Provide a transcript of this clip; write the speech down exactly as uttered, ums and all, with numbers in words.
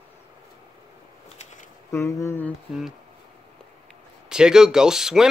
Mm-hmm. Tigger goes swimming.